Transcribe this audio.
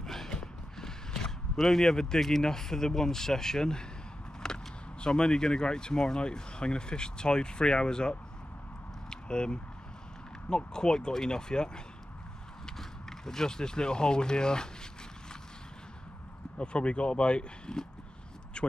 We'll only ever dig enough for the one session, so I'm only going to go out tomorrow night. I'm going to fish the tide 3 hours up. Not quite got enough yet, but just this little hole here, I've probably got about 20.